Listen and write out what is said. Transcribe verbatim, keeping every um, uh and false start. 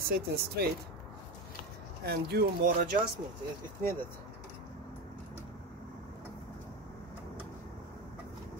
Sitting straight and do more adjustment if, if needed.